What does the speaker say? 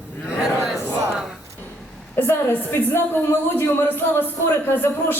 Героям слава! Зараз під знакову мелодію Мирослава Скорика запрошую.